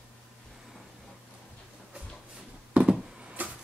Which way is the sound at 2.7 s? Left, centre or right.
Right.